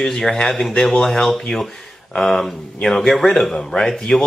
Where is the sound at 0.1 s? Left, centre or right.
Centre.